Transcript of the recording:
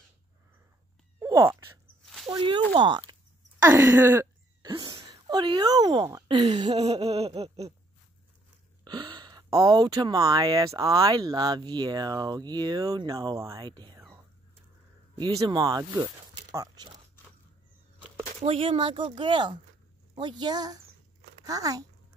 What? What do you want? What do you want? Oh, Tomias, I love you. You know I do. You're my girl, aren't you? Well, you're my good girl. Well, yeah. Hi.